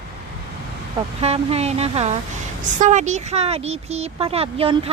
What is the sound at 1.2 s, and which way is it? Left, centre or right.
Speech, right.